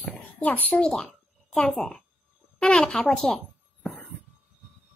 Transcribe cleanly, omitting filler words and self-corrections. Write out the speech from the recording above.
要疏一点，这样子慢慢的排过去。